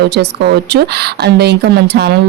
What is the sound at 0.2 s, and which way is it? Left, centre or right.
A woman's voice, right.